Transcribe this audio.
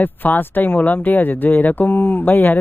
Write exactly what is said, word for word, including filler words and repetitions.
First time হলাম, ঠিক আছে, যে এরকম ভাই।